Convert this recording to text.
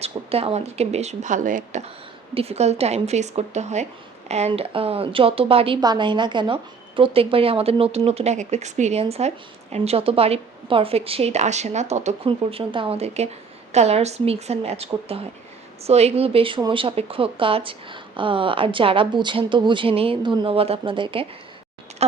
করতে আমাদেরকে বেশ ভালো একটা difficult time face করতে হয়। অ্যান্ড যতবারই বানাই না কেন, প্রত্যেকবারই আমাদের নতুন নতুন এক একটা এক্সপিরিয়েন্স হয়। অ্যান্ড যতবারই পারফেক্ট শেড আসে না, ততক্ষণ পর্যন্ত আমাদেরকে colours mix and match করতে হয়। সো এগুলো বেশ সময় সাপেক্ষ কাজ। আর যারা বুঝেন তো বুঝেনি, ধন্যবাদ আপনাদেরকে।